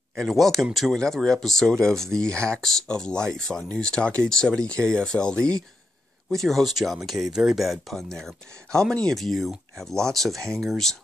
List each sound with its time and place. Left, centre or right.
0.1 s speech: centre
10.4 s speech: right
10.7 s speech: centre